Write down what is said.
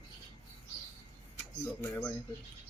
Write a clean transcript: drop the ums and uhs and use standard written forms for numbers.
ดอกแหลไป